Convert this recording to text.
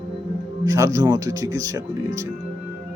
সাধ্যমতো চিকিৎসা করিয়েছেন।